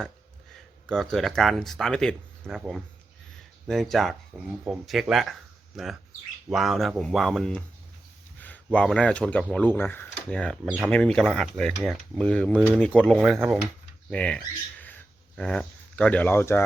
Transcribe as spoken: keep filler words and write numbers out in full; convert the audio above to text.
ก็เกิดอาการสตาร์ทไม่ติดนะครับผม เนื่องจากผมผมเช็คแล้วนะ วาล์วนะครับผมวาล์วมัน วาล์วมันน่าจะชนกับหัวลูกนะเนี่ยฮะมันทำให้ไม่มีกำลังอัดเลยเนี่ยมือมือนี่กดลงเลยนะครับผมเนี่ย นะฮะก็เดี๋ยวเราจะ